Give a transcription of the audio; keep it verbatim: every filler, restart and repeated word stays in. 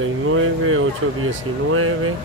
Nueve, ocho diecinueve.